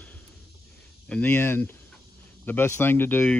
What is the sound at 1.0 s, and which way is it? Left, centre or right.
Speech, centre.